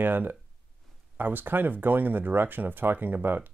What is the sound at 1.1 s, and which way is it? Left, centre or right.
Speech, right.